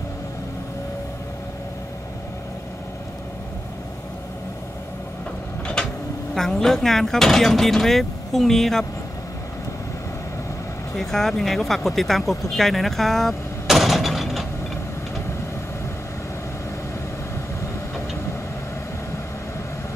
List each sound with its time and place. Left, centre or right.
5.8 s a sound: centre
6.3 s speech: centre
11.0 s speech: centre